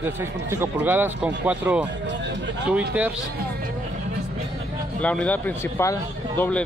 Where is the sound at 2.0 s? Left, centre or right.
Right.